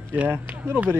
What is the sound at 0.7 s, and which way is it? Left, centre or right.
Speech, right.